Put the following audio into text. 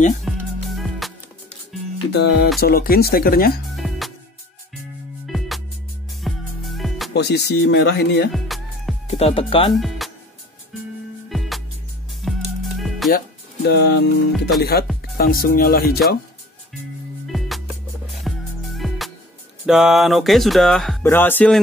Kita colokin stekernya. Posisi merah ini ya. Kita tekan. Ya, dan kita lihat langsung nyala hijau. Dan oke, sudah berhasil.